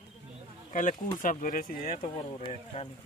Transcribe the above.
কালে কুল সাপ ধরেছি এত বড় বড়।